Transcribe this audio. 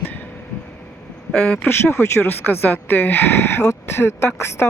Про що я хочу розказати? От так стало.